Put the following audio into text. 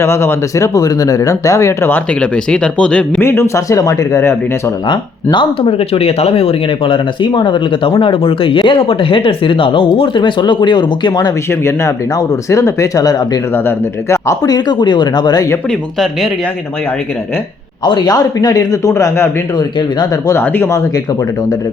வந்த சிறப்பு விருந்தினரிடம் தேவையற்ற வார்த்தைகளை பேசி தற்போது மீண்டும் சர்ச்சையில மாட்டிருக்காரு அப்படின்னே சொல்லலாம். நாம் தமிழர் கட்சியுடைய தலைமை ஒருங்கிணைப்பாளரான சீமான் அவர்களுக்கு தமிழ்நாடு முழுக்க ஏகப்பட்ட ஹேட்டர்ஸ் இருந்தாலும் ஒவ்வொருத்தருமே சொல்லக்கூடிய ஒரு முக்கியமான விஷயம் என்ன அப்படின்னா, அவர் ஒரு சிறந்த பேச்சாளர் அப்படின்றதா தான் இருந்துட்டு இருக்கு. அப்படி இருக்கக்கூடிய ஒரு நபரை எப்படி முக்தார் நேரடியாக இந்த மாதிரி அழைக்கிறாரு, அவர் யார் பின்னாடி இருந்து தூண்டுறாங்க அப்படின்ற ஒரு கேள்வி தான் தற்போது அதிகமாக கேட்கப்பட்டுட்டு வந்துட்டு இருக்கு.